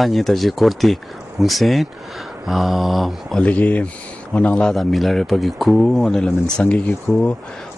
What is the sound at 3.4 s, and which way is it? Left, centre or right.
Speech, left.